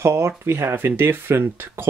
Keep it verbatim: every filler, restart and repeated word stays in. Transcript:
Part we have in different